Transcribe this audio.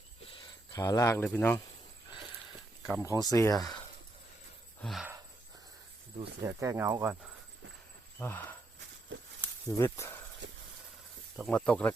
ขาลากเลยพี่น้อง กรรมของเสีย ดูเสียแก้เหงาก่อน ชีวิต ต้องมาตกระ